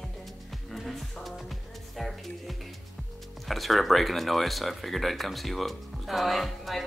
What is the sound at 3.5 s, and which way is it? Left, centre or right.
Speech, centre.